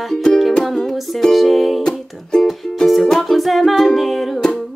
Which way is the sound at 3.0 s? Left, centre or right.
Centre.